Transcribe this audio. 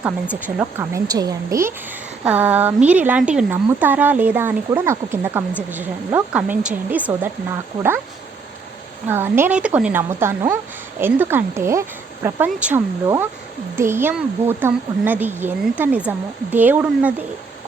Comment సెక్షన్లో comment చేయండి. మీరు ఇలాంటివి నమ్ముతారా లేదా అని కూడా నాకు కింద కమెంట్ సెక్షన్లో కమెంట్ చేయండి. సో that నాకు కూడా, నేనైతే కొన్ని నమ్ముతాను. ఎందుకంటే ప్రపంచంలో దెయ్యం భూతం ఉన్నది ఎంత నిజమో, దేవుడున్నది.